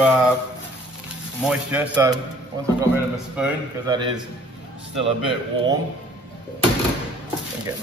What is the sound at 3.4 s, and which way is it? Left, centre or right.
Speech, centre.